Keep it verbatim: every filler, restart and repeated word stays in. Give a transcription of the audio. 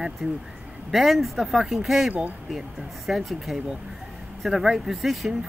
Had to bend the fucking cable, the, the extension cable, to the right position.